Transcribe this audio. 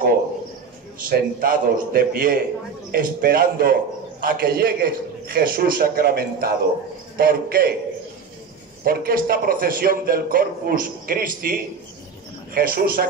Sentados de pie, esperando a que llegue Jesús sacramentado. ¿Por qué? Porque esta procesión del Corpus Christi, Jesús.